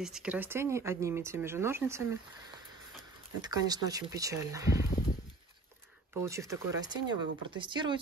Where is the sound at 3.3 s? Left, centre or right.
Centre.